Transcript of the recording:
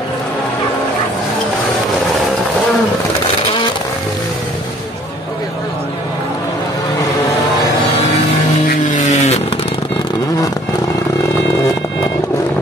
(no speech)